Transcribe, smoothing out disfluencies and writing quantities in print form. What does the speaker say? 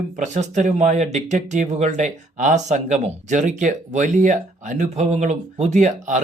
പ്രശസ്തരുമായ ഡിറ്റക്റ്റീവുകളുടെ ആ സംഗമം ജെറിക്ക് വലിയ അനുഭവങ്ങളും പുതിയ